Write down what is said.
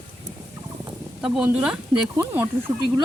তা বন্ধুরা দেখুন মটরশুঁটিগুলো।